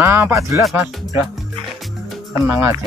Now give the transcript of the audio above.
Nampak jelas, Mas, udah tenang aja.